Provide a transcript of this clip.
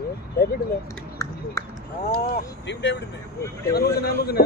David ने। हाँ। Tim David ने। अनुज ने, अनुज ने।